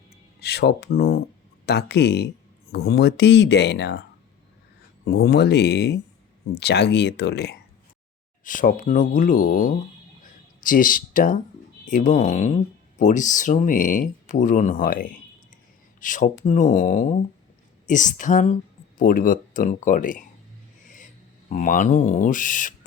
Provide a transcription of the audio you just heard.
স্বপ্ন তাকে ঘুমাতেই দেয় না, ঘুমালে জাগিয়ে তোলে। স্বপ্নগুলো চেষ্টা এবং পরিশ্রমে পূরণ হয়। স্বপ্ন স্থান পরিবর্তন করে। মানুষ।